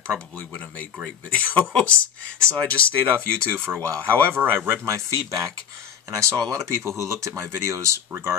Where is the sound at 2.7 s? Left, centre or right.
Left.